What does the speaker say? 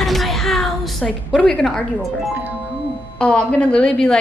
Out of my house. Like, what are we going to argue over? I don't know. Oh, I'm going to literally be